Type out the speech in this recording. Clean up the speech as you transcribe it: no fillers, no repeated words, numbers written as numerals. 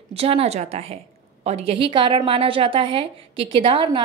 जाना जाता है और यही कारण माना जाता है कि केदारनाथ।